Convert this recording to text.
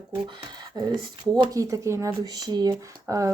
Спокій такий на душі.